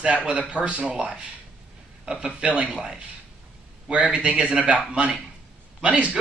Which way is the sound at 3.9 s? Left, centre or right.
Right.